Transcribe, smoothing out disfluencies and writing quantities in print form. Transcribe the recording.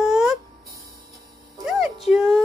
Good job.